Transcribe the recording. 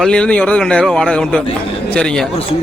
பழனிலேருந்து இங்கே வர்றது 2000 ரூபா வாடகை மட்டும். சரிங்க.